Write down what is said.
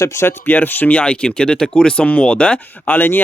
Przed pierwszym jajkiem, kiedy te kury są młode, ale nie.